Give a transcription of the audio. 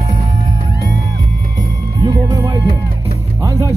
유고맨 화이팅! 안산.